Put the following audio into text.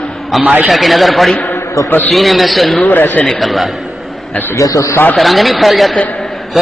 अम्मा आयशा की नजर पड़ी तो पसीने में से नूर ऐसे निकल रहा है, ऐसे जैसे सात रंग नहीं फैल जाते। तो।